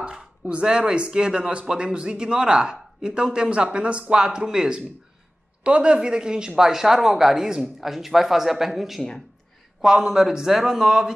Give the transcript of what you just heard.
O 0 à esquerda nós podemos ignorar. Então temos apenas 4 mesmo. Toda vida que a gente baixar um algarismo, a gente vai fazer a perguntinha. Qual o número de 0 a 9